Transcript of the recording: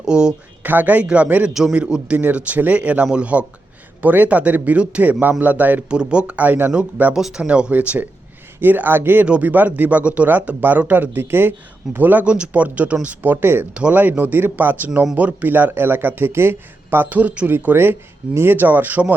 ও খাগাই গ্রামের জমির উদ্দিনের ছেলে এনামুল হক। পরে তাদের বিরুদ্ধে মামলা দায়ের পূর্বক আইনানুগ ব্যবস্থা নেওয়া হয়েছে। এর আগে রবিবার দিবাগত রাত ১২টার দিকে ভোলাগঞ্জ পর্যটন স্পটে ধলাই নদীর ৫ নম্বর পিলার এলাকা থেকে পাথর চুরি করে নিয়ে যাওয়ার সময়।